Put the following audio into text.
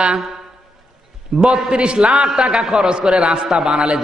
32 লাখ টাকা খরচ করে রাস্তা বানালে।